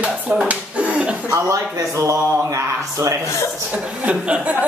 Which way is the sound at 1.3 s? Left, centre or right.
Right.